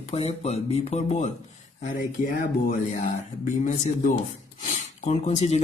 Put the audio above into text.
For apple, B for ball. अरे क्या ball यार, बी में से दो। कौन कौन सी जगह?